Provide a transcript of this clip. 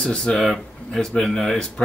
This is has been is.